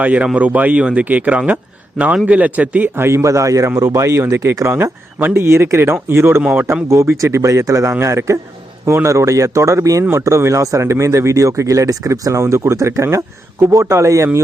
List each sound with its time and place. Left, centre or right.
0.0 s speech: centre
2.9 s speech: right